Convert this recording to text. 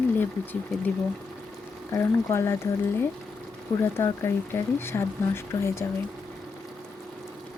লেবু চিপে দিব, কারণ গলা ধরলে পুরো তরকারিটারই স্বাদ নষ্ট হয়ে যাবে।